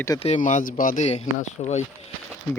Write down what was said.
এটাতে মাছ বাঁধে না সবাই।